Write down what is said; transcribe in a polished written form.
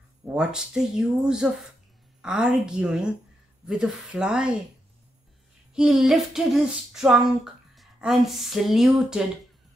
What's the use of arguing with a fly? He lifted his trunk and saluted.